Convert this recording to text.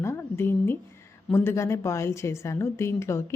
దీన్ని ముందుగానే బాయిల్ చేశాను. దీంట్లోకి.